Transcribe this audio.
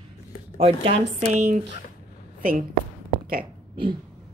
Or dancing thing. Okay.